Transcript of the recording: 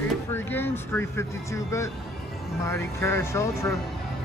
8 free games, 352 bet. Mighty Cash Ultra.